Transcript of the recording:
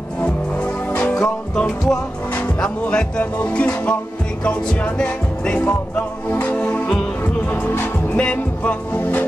Quand en toi, l'amour est un occupant et quand tu en es dépendant, n'aime pas.